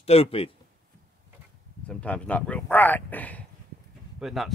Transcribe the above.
Stupid. Sometimes not real bright, but not